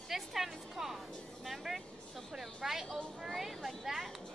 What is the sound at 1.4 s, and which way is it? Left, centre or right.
Vehicle, centre.